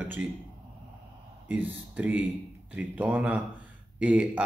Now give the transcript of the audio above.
Znači iz tri tona E, A.